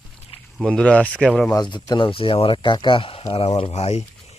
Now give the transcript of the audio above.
বন্ধুরা, আজকে আমরা মাছ ধরতে নামছি, আমার এক কাকা আর আমার ভাই।